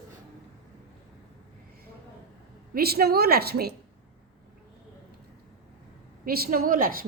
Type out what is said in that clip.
Vishnu Lakshmi, Vishnu Lakshmi.